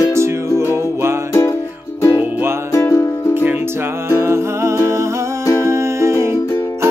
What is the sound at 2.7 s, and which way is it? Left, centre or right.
Music, left.